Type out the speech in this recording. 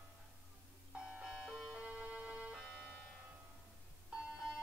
(no speech)